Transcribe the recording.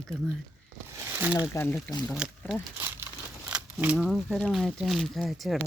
നിൽക്കുന്നത് നിങ്ങൾ കണ്ടിട്ടുണ്ടോ? അത്ര മനോഹരമായിട്ടാണ് കാഴ്ച.